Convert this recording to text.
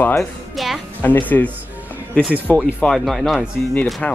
Yeah. And this is 45.99, so you need £1.